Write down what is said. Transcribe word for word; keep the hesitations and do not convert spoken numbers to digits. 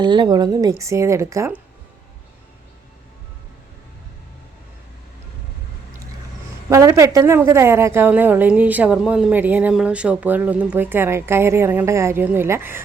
നല്ലപോലെ ഒന്ന് മിക്സ് ചെയ്തെടുക്കാം. വളരെ പെട്ടെന്ന് നമുക്ക് തയ്യാറാക്കാവുന്നേ ഉള്ളൂ. ഇനി ഈ ഷവർമ്മ ഒന്നും മേടിക്കാൻ നമ്മൾ ഷോപ്പുകളിലൊന്നും പോയി കയറി കയറി ഇറങ്ങേണ്ട കാര്യമൊന്നുമില്ല.